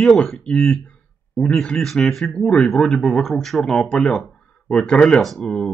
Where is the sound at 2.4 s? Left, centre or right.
Centre.